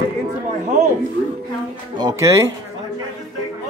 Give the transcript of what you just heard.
Into my home. Okay.